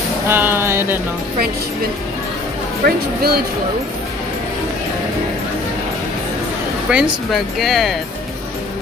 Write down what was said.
I don't know. French village loaf. French baguette.